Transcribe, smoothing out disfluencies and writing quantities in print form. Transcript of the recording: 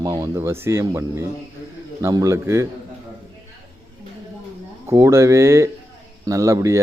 அம்மா வந்து வசியம் பண்ணி நம்மளுக்கு கூடவே நல்லபடியாக.